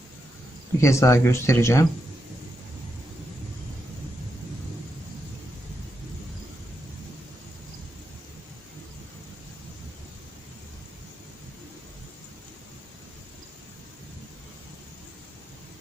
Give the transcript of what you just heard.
Bir kez daha göstereceğim.